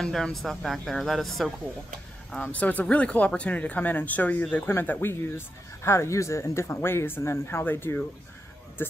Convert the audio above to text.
Dome stuff back there. That is so cool. So it's a really cool opportunity to come in and show you the equipment that we use, how to use it in different ways, and then how they do.